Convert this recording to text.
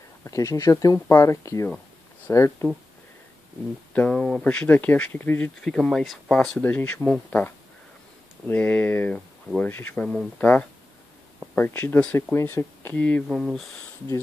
Aqui a gente já tem um par aqui, ó, certo? Então, a partir daqui, acho que acredito que fica mais fácil da gente montar. Agora a gente vai montar a partir da sequência que vamos dizer.